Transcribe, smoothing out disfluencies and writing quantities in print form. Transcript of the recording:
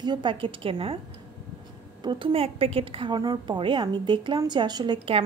দ্বিতীয় প্যাকেট কেনা। প্রথমে এক প্যাকেট খাওয়ানোর পরে আমি দেখলাম যে আসলে কেমন।